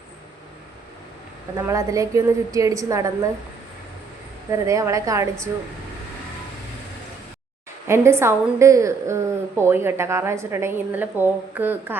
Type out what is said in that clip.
അപ്പം നമ്മളതിലേക്കൊന്ന് ചുറ്റിയടിച്ച് നടന്ന് വെറുതെ അവളെ കാണിച്ചു. എന്റെ സൗണ്ട് പോയി കേട്ടോ. കാരണം വെച്ചിട്ടുണ്ടെങ്കിൽ ഇന്നലെ പോക്ക്.